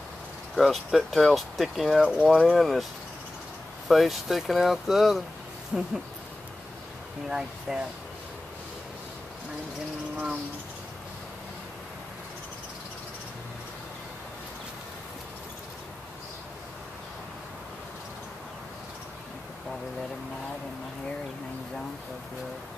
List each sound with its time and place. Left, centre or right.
0.6 s speech: centre
2.0 s speech: centre
2.5 s speech: centre
3.9 s speech: centre
7.2 s speech: centre